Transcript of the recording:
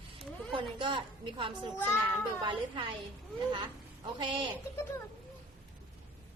ทุกคนนั้นก็มีความสนุกสนานเบิกบานฤทัยนะคะ โอเค